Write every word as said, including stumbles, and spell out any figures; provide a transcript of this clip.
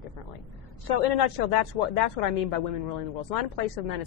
Differently. So in a nutshell, that's what, that's what I mean by women ruling the world. It's not in place of men.